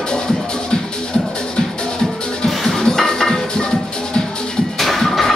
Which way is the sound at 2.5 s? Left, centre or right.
Centre.